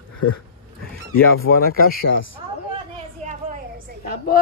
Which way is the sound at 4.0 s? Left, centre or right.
Left.